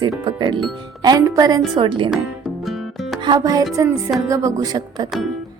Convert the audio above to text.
Seat पकडली, एंडपर्यंत सोडली नाही. हा बाहेरचा निसर्ग बघू शकता तुम्ही.